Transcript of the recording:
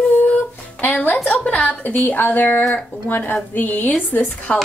And let's open up the other one of these, this color.